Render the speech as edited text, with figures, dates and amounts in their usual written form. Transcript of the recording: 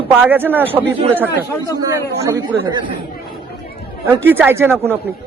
পাওয়া গেছে না সবই পুড়ে ছারখার? সবই পুড়ে ছারখার। এখন কি চাইছেন এখন আপনি?